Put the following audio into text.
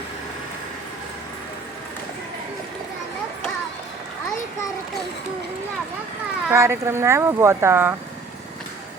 सुरू झालं का आई? कार्यक्रम सुरू झाला का? कार्यक्रम नाही बाबू आता.